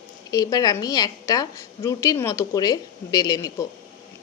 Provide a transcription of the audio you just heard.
এইবার আমি একটা রুটির মতো করে বেলে নিব।